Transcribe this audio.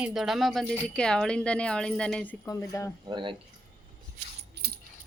ದೊಡ್ಡಮ್ಮ ಬಂದಿದ್ದಕ್ಕೆ ಅವಳಿಂದಾನೇ ಅವಳಿಂದಾನೇ ಸಿಕ್ಕೊಂಬಿದ್ದಾಳ. ಅದ್ರಾಗ ಹಾಕಿ.